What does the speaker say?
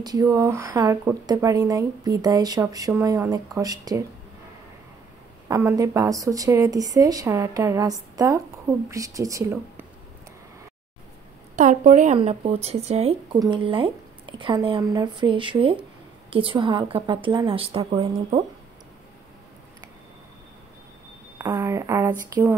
Video আর করতে পারি নাই, বিদায় সব সময় অনেক কষ্টের। আমাদের বাসও ছেড়ে দিছে, সারাটা রাস্তা খুব বৃষ্টি ছিল। তারপরে আমরা পৌঁছে যাই কুমিল্লায়। এখানে আমরা ফ্রেশ হয়ে কিছু হালকা পাতলা নাস্তা করে নিব। আর আজকেও।